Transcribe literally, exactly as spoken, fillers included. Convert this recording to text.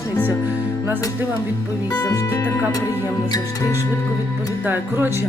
Вона завжди вам відповість, завжди така приємна, завжди швидко відповідає. Коротше.